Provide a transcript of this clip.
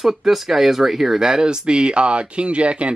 That's what this guy is right here. That is the King Jack.